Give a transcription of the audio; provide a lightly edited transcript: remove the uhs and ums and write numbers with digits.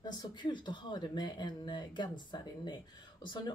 Men så kult å ha det med en genser inni. Og sånne.